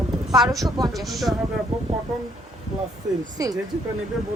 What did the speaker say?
1250। দুইটা হবে আপু, cotton plus silk. Silk। যে যেটা নেবে।